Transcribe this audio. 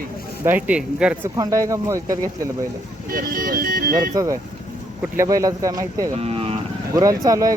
दायटे. घरचं खोंड आहे का मग विकत घेतलेलं बैल? घरचंच आहे. कुठल्या बैलाचं काय माहिती आहे का? गुराला चालू आहे.